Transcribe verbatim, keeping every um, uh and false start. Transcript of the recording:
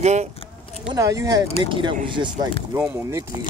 Good? Well, now you had Nicki that was just like normal Nicki.